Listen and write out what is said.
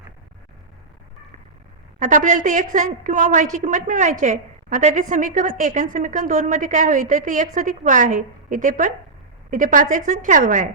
आता आपल्याला ते एक्स किंवा वायची किंमत मिळवायची आहे. आता इथे समीकरण 1 आणि समीकरण 2 मध्ये काय होईल? तर इथे एक्स अधिक वाय आहे, इथे पण इथे 5 एक्स आणि 4 वाय आहे.